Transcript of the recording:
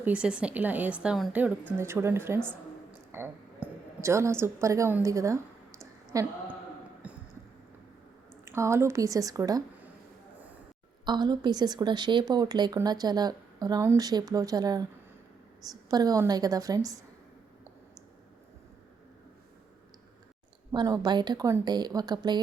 పీసెస్ని ఇలా వేస్తూ ఉంటే ఉడుకుతుంది. చూడండి ఫ్రెండ్స్, చాలా సూపర్గా ఉంది కదా. అండ్ ఆలూ పీసెస్ కూడా షేప్ అవుట్ లేకుండా చాలా రౌండ్ షేప్లో చాలా సూపర్గా ఉన్నాయి కదా ఫ్రెండ్స్. మనం బయట కొంటే ఒక ప్లేట్.